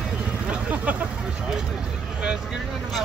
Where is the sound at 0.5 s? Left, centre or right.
Centre.